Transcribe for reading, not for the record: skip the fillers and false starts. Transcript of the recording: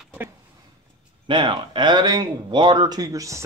Now, adding water to your